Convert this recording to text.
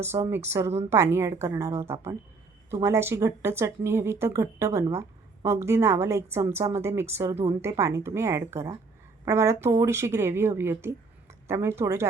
असं मिक्सरमधून पाणी ॲड करणार आहोत आपण. तुम्हाला अशी घट्ट चटणी हवी तर घट्ट बनवा, मग अगदी नावाला एक चमचामध्ये मिक्सर धुवून ते पाणी तुम्ही ॲड करा. पण मला थोडीशी ग्रेव्ही हवी होती, त्यामुळे थोडं.